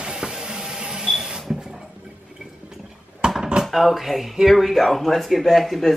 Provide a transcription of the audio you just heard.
Okay, here we go. Let's get back to business.